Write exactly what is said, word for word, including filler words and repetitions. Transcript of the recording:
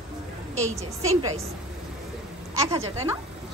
এই যে same price এক হাজার, তাই না?